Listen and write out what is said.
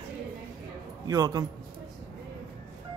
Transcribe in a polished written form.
You're welcome.